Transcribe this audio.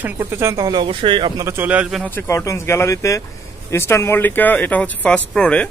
করতে চান তাহলে অবশ্যই আপনারা চলে আসবেন হচ্ছে কর্টনস গ্যালারিতে, ইস্টার্ন মল্লিকা, এটা হচ্ছে ফার্স্ট ফ্লোরে।